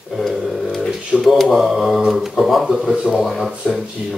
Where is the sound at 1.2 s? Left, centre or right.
Centre.